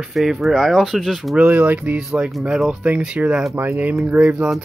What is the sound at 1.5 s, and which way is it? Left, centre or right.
Speech, right.